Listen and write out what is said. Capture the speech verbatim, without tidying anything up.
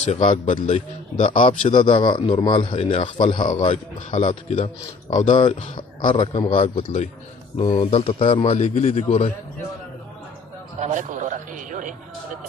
غږ بدلوي. دا آب چې ده دغه نورمال، یعنی خپل غږ حالاتو کې ده، او دا هر رقم غږ بدلوي. نو دلته تیار ما لیږلي دي، ګورئ. السلام علیکم وروره، ښه یې، جوړ یې؟